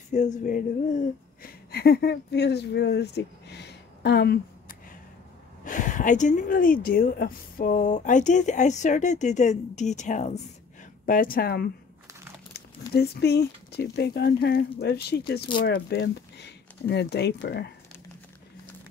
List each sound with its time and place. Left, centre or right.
0.1 s speech: left
12.9 s speech: left